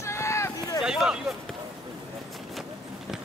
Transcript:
Yeah, you got.